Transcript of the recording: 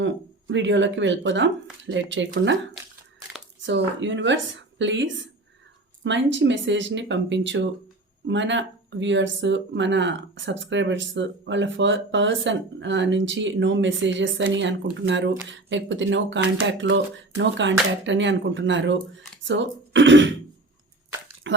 వీడియోలోకి వెళ్ళిపోదాం లేట్ చేయకుండా. So universe, please మంచి మెసేజ్ని పంపించు. మన వ్యూయర్స్, మన సబ్స్క్రైబర్స్ వాళ్ళ పర్సన్ నుంచి నో మెసేజెస్ అని అనుకుంటున్నారు, లేకపోతే నో కాంటాక్ట్లో, నో కాంటాక్ట్ అని అనుకుంటున్నారు. సో.